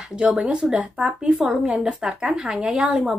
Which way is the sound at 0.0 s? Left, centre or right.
Centre.